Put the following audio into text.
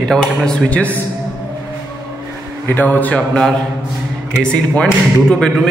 এটা হচ্ছে আপনার সুইচেস, এটা হচ্ছে আপনার এসির পয়েন্ট। দুটো বেডরুমে।